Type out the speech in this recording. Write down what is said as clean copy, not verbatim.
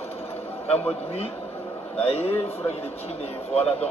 Un mois et demi na ye, il faut nakende Kine, voilà. Donc.